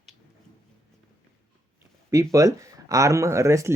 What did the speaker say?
People arm wrestling.